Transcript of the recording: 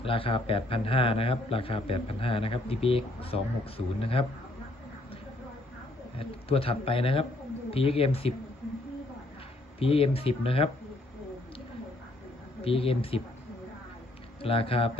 ราคา 8,500 นะครับ ราคา 8,500 นะครับ DPX 260 นะครับ ตัวถัดไปนะครับ PXM 10 PXM 10 นะครับ PXM 10 ราคา